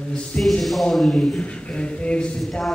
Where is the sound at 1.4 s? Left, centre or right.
Left.